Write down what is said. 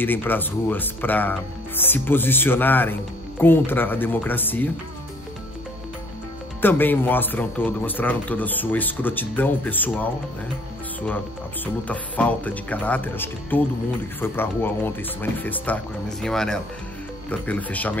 Irem para as ruas para se posicionarem contra a democracia. Também mostraram toda a sua escrotidão pessoal, né? Sua absoluta falta de caráter. Acho que todo mundo que foi para a rua ontem se manifestar com a camisinha amarela pelo fechamento.